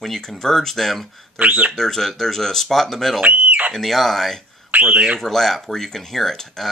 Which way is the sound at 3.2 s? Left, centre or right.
Right.